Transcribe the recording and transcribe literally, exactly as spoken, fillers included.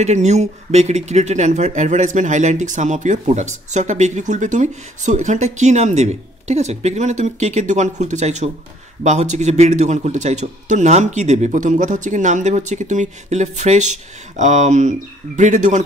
A new bakery, created advertisement highlighting some of your products. So একটা bakery খুলবে তুমি, so এখানটায় কী নাম দেবে, ঠিক আছে? বেকারি মানে তুমি কেকের দোকান খুলতে চাইছো বা হচ্ছে কি যে ব্রেডের দোকান খুলতে চাইছো, তো নাম কি দেবে? প্রথম কথা হচ্ছে কি নাম দেবে হচ্ছে কি তুমি দিলে ফ্রেশ ব্রেডের দোকান।